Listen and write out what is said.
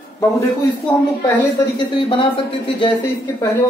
बाबू देखो, इसको हम लोग पहले तरीके से भी बना सकते थे, जैसे इसके पहले।